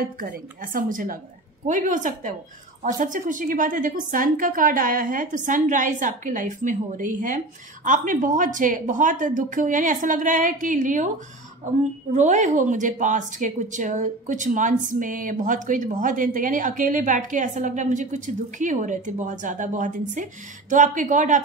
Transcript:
करेंगे, ऐसा मुझे लग रहा है। कोई भी हो सकता है वो। और सबसे खुशी की बात है, देखो सन का कार्ड आया है तो सनराइज आपके लाइफ में हो रही है। आपने बहुत बहुत दुख, यानी ऐसा लग रहा है कि लियो रोए हो मुझे पास्ट के कुछ कुछ मंथ्स में, बहुत कोई बहुत दिन तक, यानी अकेले बैठ के ऐसा लग रहा है मुझे कुछ दुखी हो रहे थे बहुत ज़्यादा बहुत दिन से। तो आपके गॉड।